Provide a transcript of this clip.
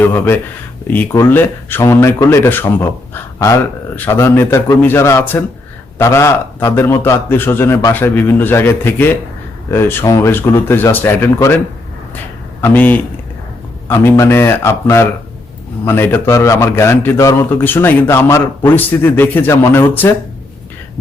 ভাবে করলে, সমন্বয় করলে এটা সম্ভব। আর সাধারণ নেতাকর্মী যারা আছেন তারা তাদের মতো আত্মীয় স্বজনের বাসায় বিভিন্ন জায়গায় থেকে সমাবেশগুলোতে জাস্ট অ্যাটেন্ড করেন। আমি আমি মানে আপনার মানে এটা তো আর আমার গ্যারান্টি দেওয়ার মতো কিছু নাই, কিন্তু আমার পরিস্থিতি দেখে যা মনে হচ্ছে।